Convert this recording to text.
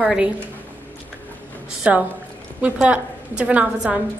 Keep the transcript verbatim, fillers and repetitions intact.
Party. So we put different outfits on.